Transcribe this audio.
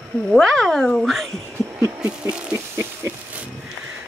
Wow!